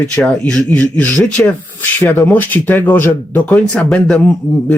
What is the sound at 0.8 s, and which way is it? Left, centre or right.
Speech, centre.